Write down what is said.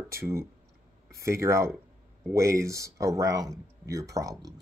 To figure out ways around your problems.